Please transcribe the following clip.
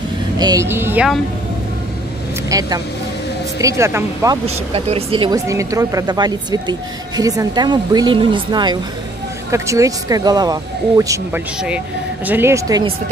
И я встретила там бабушек, которые сидели возле метро и продавали цветы. Хризантемы были, ну не знаю, как человеческая голова. Очень большие. Жалею, что я не